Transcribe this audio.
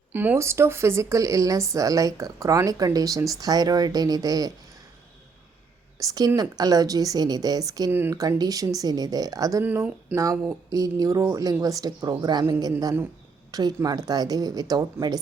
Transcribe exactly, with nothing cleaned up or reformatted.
Most of physical illness like chronic conditions, thyroid ಏನಿದೆ, skin allergies ಏನಿದೆ, skin conditions ಏನಿದೆ, ಅದನ್ನು ನಾವು ಈ ನ್ಯೂರೋ ಲಿಂಗ್ವಿಸ್ಟಿಕ್ ಪ್ರೋಗ್ರಾಮಿಂಗಿಂದನೂ ಟ್ರೀಟ್ ಮಾಡ್ತಾ ಇದ್ದೀವಿ ವಿತೌಟ್ ಮೆಡಿಸಿನ್.